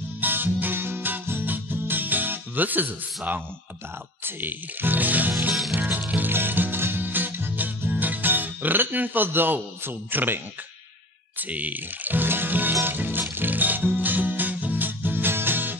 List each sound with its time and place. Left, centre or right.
0.2 s music: right
4.2 s speech: right
5.5 s music: centre
5.8 s music: right
11.3 s music: right